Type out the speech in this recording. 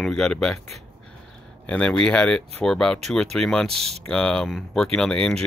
We got it back. And then we had it for about 2 or 3 months, working on the engine.